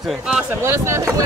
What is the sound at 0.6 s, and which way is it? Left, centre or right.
Speech, right.